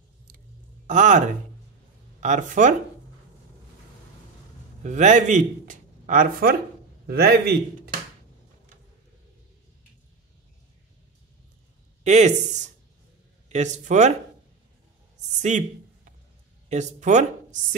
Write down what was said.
R, R for rabbit, R for rabbit. S, S for sheep, S for sheep.